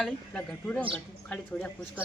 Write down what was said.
એટલે ઘટું રે ને ઘટું, ખાલી થોડી ખુશ.